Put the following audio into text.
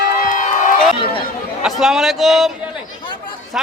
আসসালামু আলাইকুম।